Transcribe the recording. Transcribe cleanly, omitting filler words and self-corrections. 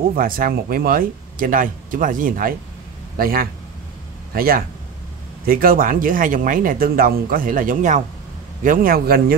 Và sang một máy mới trên đây chúng ta sẽ nhìn thấy đây ha, thấy chưa? Thì cơ bản giữa hai dòng máy này tương đồng, có thể là giống nhau gần như.